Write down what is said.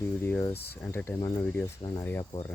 Videos, entertainment வீடியோஸ்லாம் நிறையா போடுறேன்.